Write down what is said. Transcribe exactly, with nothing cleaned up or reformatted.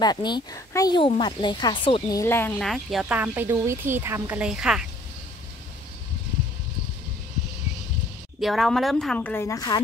แบบนี้ให้อยู่หมัดเลยค่ะ สูตรนี้แรงนะ เดี๋ยวตามไปดูวิธีทำกันเลยค่ะ เดี๋ยวเรามาเริ่มทำกันเลยนะคะ